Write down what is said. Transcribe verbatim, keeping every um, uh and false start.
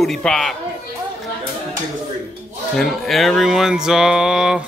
Pop. And everyone's all